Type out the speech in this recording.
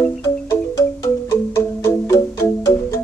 (no speech)